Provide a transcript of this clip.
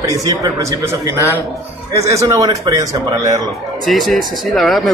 Principio, el principio es el final. Es una buena experiencia para leerlo. Sí, la verdad me